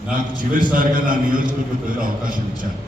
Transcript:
నాకు చివరిసారిగా నా నియోజకవర్గ ప్రజలు అవకాశం ఇచ్చారు.